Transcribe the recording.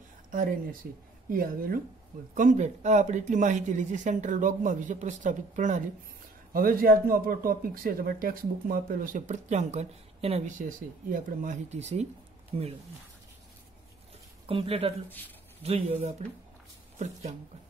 RNA છે એ આવેલું હોય. કમ્પ્લીટ. આ આપણે એટલી માહિતી લીધી સેન્ટ્રલ ડોગમા વિશે, પ્રસ્થાપિત પ્રણાલી. હવે જે આજનો આપણો ટોપિક છે, તમારે ટેક્સ્ટ બુકમાં આપેલો છે પ્રત્યાંકન, એના વિશે છે એ આપણે માહિતી છે મેળવીએ. કમ્પ્લીટ આટલું જોઈએ. હવે આપણે પ્રત્યાંકન.